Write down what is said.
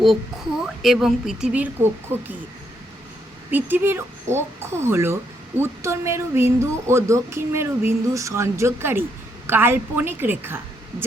অক্ষ এবং পৃথিবীর কক্ষ কী? পৃথিবীর অক্ষ হল উত্তর মেরু বিন্দু ও দক্ষিণ মেরু বিন্দু সংযোগকারী কাল্পনিক রেখা।